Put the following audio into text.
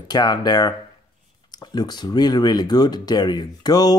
Can there. Looks really, really good. There you go.